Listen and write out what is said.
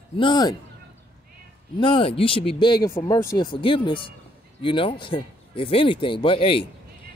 None. None. You should be begging for mercy and forgiveness, you know, if anything. But hey,